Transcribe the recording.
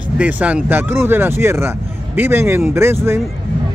De Santa Cruz de la Sierra. Viven en Dresden.